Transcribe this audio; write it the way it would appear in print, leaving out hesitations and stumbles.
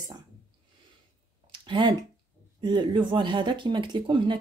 هاد le voile هذا كيما قلت لكم هنا.